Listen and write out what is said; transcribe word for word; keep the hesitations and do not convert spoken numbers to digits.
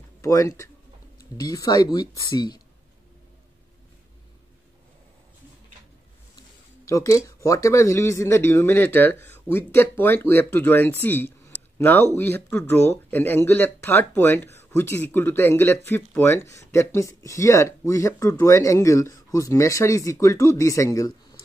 Point D five with C. Okay, whatever value is in the denominator, with that point we have to join C. Now we have to draw an angle at third point which is equal to the angle at fifth point. That means here we have to draw an angle whose measure is equal to this angle.